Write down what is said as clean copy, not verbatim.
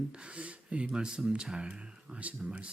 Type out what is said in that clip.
이 말씀 잘 아시는 말씀.